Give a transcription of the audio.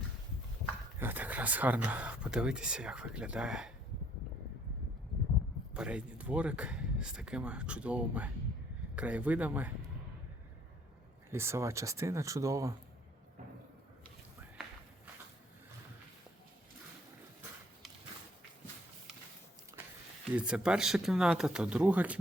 І от якраз гарно подивитися, як виглядає передній дворик з такими чудовими краєвидами. Лісова частина чудова. І це перша кімната, то друга кімната.